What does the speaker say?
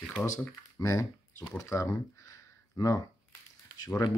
Che cosa? Me? Sopportarmi? No, ci vorrebbe.